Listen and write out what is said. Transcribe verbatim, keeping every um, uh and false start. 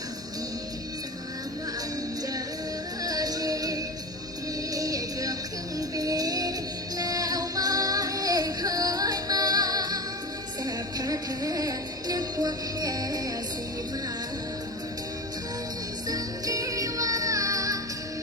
สามวันเจอที นี่เกือบครึ่งปี แล้วไม่ เคยมา แสบแท้แท้ๆนึกว่าแค่สีมา เพิ่งสังเกตว่า